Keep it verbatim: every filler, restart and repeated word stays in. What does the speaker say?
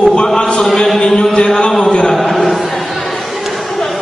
Bɔ an sɔrɔ ni ɲɔgɔn cɛ, Ala m'o kɛra.